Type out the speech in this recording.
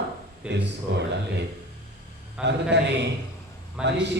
తెలుసుకోవడం లేదు. అందుకని మనిషి.